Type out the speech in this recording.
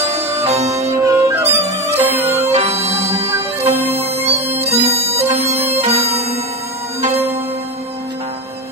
(no speech)